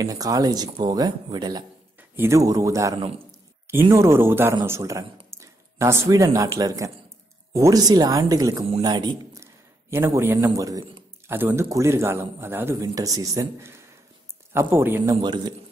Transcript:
என்னை காலேஜுக்கு போக விடலை. இது ஒரு உதாரணம். இன்னொரு ஒரு உதாரணம் சொல்கிறேன். நான் ஸ்வீடன் நாட்டில் இருக்கேன். ஒரு சில ஆண்டுகளுக்கு முன்னாடி எனக்கு ஒரு எண்ணம் வருது. அது வந்து குளிர்காலம், அதாவது வின்டர் சீசன். அப்போ ஒரு எண்ணம் வருது.